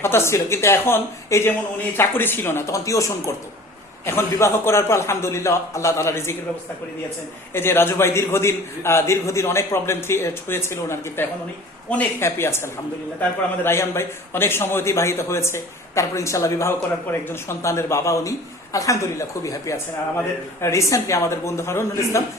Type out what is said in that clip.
হতাশ ছিল, কিন্তু এখন এই যেমন উনি চাকরি ছিল না, তখন টিউশন করতো, এখন বিবাহ করার পর আলহামদুলিল্লাহ আল্লাহ তাআলা রিজিকের ব্যবস্থা করে দিয়েছেন। এই যে রাজু ভাই দীর্ঘদিন অনেক প্রবলেম হয়েছিল ওনার, কিন্তু এখন উনি অনেক হ্যাপি আছে আলহামদুলিল্লাহ। তারপর আমাদের রাইহান ভাই অনেক সময় অতিবাহিত হয়েছে, তারপর ইনশাল্লাহ বিবাহ করার পর একজন সন্তানের বাবা উনি আলহামদুলিল্লাহ খুবই হ্যাপি আছেন। আর আমাদের রিসেন্টলি আমাদের বন্ধু হারুনুল ইসলাম।